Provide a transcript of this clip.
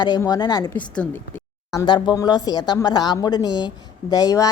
ఏమోనని అనిపిస్తుంది. సందర్భంలో సీతమ్మ రాముడిని దైవ.